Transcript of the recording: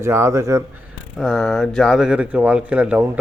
ஜாதகருக்கு வாழ்க்கையில் டவுன்.